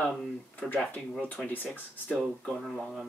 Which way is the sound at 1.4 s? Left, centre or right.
Centre.